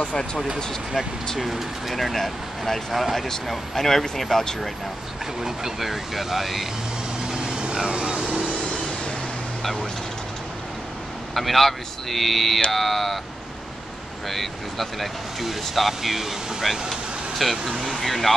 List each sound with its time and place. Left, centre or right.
0.0 s speech: left
1.4 s speech: centre
5.4 s speech: centre
7.2 s vehicle: centre
11.3 s speech: centre
14.3 s speech: centre